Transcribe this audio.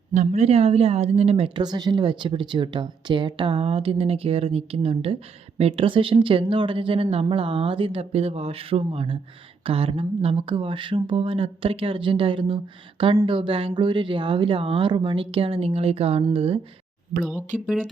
നമ്മൾ രാവിലെ ആദ്യം തന്നെ മെട്രോ സ്റ്റേഷനിൽ വെച്ച് പിടിച്ചു കേട്ടോ. ചേട്ടൻ ആദ്യം തന്നെ കയറി നിൽക്കുന്നുണ്ട്. മെട്രോ സ്റ്റേഷനിൽ ചെന്ന ഉടനെ തന്നെ നമ്മൾ ആദ്യം തപ്പിയത് വാഷ്റൂമാണ്. കാരണം നമുക്ക് വാഷ്റൂം പോകാൻ അത്രയ്ക്ക് അർജൻറ്റായിരുന്നു. കണ്ടോ, ബാംഗ്ലൂർ രാവിലെ 6 മണിക്കാണ് നിങ്ങളീ കാണുന്നത്. ബ്ലോക്ക് ഇപ്പോഴേ.